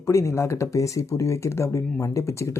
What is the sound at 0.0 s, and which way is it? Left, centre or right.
Speech, left.